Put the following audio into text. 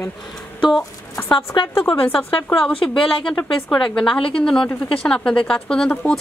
তো সাবস্ক্রাইব তো করবেন, সাবস্ক্রাইব করে অবশ্যই বেল আইকনটা প্রেস করে রাখবেন, নাহলে কিন্তু নোটিফিকেশন আপনাদের কাছ পর্যন্ত পৌঁছে।